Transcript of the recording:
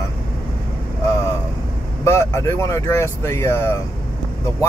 But I do want to address the